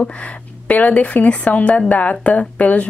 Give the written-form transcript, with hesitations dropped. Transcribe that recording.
pela definição da data, pelos